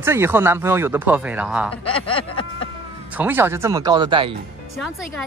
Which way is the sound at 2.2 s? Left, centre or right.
Left.